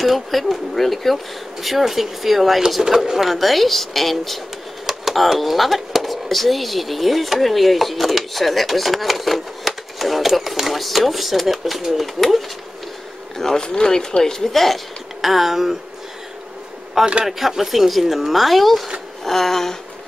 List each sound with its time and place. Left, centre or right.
0.0 s speech: centre
3.3 s speech: centre
13.4 s speech: centre
15.2 s speech: centre
17.2 s speech: centre